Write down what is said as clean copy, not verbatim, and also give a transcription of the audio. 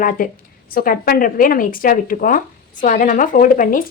Cloth. So cut பண்ணுறப்பவே நம்ம extra விட்டுருக்கோம். So அதை நம்ம ஃபோல்டு பண்ணி.